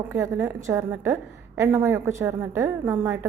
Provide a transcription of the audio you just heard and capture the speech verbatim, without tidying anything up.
ഒക്കെ അതിൽ ചേർന്നിട്ട് എണ്ണമയമൊക്കെ ചേർന്നിട്ട് നന്നായിട്ട്.